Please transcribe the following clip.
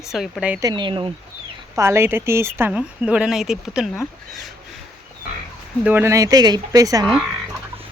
So ఇప్పుడైతే నేను పాలైతే తీస్తాను. దూడనైతే ఇప్పుతున్నా. దూడనైతే ఇక ఇప్పేసాను.